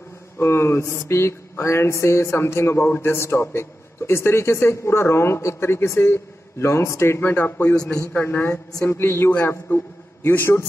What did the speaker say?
speak and say something about this topic. तो इस तरीके से एक पूरा रॉन्ग, एक तरीके से लॉन्ग स्टेटमेंट आपको यूज नहीं करना है। Simply you should.